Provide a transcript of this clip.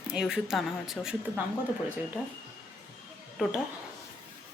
এই ওষুধটা আনা হয়েছে। ওষুধটার দাম কত পড়েছে ওটা টোটাল?